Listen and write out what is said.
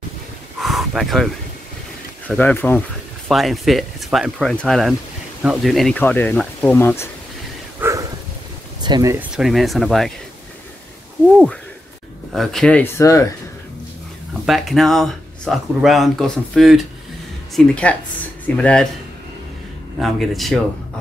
Back home. So going from fighting fit to fighting pro in Thailand, not doing any cardio in like 4 months. 10 minutes, 20 minutes on a bike. Woo. Okay, so I'm back now, cycled around, got some food, seen the cats, seen my dad. Now I'm gonna chill.